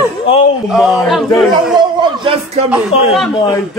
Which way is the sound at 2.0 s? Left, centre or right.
Centre.